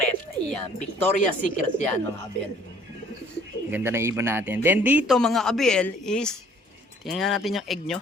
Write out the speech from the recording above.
Ayan, Victoria's Secret yan, mga kabel. Ganda ng ibon natin. Then dito, mga kabel, is tingnan natin yung egg nyo.